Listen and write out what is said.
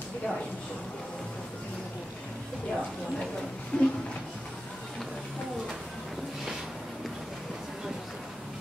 Joo.